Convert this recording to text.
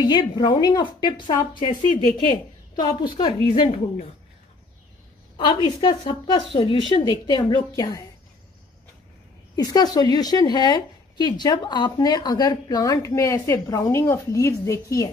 ये browning of tips आप जैसे ही देखें तो आप उसका रीजन ढूंढना। अब इसका सबका सॉल्यूशन देखते हैं हम लोग क्या है। इसका सॉल्यूशन है कि जब आपने अगर प्लांट में ऐसे browning of leaves देखी है।